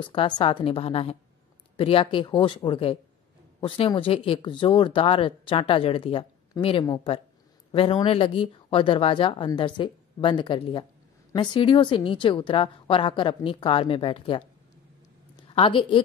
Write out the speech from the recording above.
उसका साथ निभाना है। प्रिया के होश उड़ गए। उसने मुझे एक जोरदार चांटा जड़ दिया मेरे मुंह पर। वह रोने लगी और दरवाजा अंदर से बंद कर लिया। मैं सीढ़ियों से नीचे उतरा और आकर अपनी कार में बैठ गया। आगे एक